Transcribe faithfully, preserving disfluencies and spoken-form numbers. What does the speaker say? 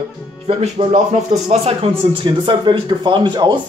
Ich werde mich beim Laufen auf das Wasser konzentrieren. Deshalb werde ich Gefahren nicht aus.